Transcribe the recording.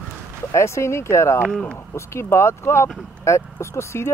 तो ऐसे ही नहीं कह रहा आपको, उसकी बात को आप उसको सीरियस।